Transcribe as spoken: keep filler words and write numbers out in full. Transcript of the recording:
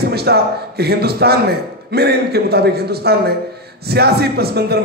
समझता कि हिंदुस्तान में, मेरे इल्म के मुताबिक हिंदुस्तान में सियासी पस मंज़र।